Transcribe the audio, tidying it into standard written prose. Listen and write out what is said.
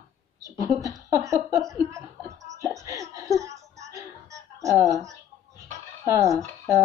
10 tahun.